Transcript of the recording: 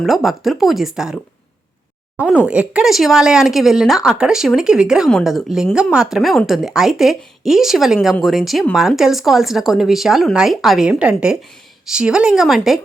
భక్తులు పూజిస్తారు. అవును, ఎక్కడ శివాలయానికి వెళ్ళినా అక్కడ శివునికి విగ్రహం ఉండదు, లింగం మాత్రమే ఉంటుంది. అయితే ఈ శివలింగం గురించి మనం తెలుసుకోవాల్సిన కొన్ని విషయాలు ఉన్నాయి. అవి ఏమిటంటే, శివలింగం అంటే